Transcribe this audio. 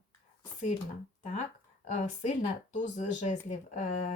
Сильна, так? Сильна туз жезлів.